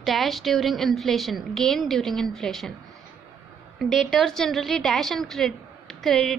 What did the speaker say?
Dash during inflation, gain during inflation. Debtors generally dash and creditors.